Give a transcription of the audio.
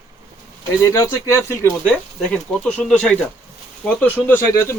এই যে এটা হচ্ছে ক্র্যাপ সিল্কের মধ্যে, দেখেন কত সুন্দর শাড়িটা, কত সুন্দর শাড়িটা হচ্ছে।